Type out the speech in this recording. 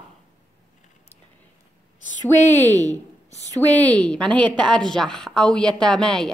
Sway، sway معناها يتأرجح أو يتمايل.